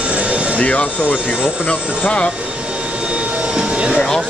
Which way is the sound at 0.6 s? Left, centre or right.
Left.